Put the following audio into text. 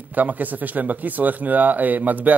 כמה כסף יש להם בכיס או איך נראה מטבע.